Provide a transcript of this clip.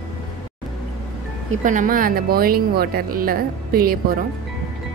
இப்போ நம்ம அந்த பாயிலிங் வாட்டரில் பிழிய போகிறோம்.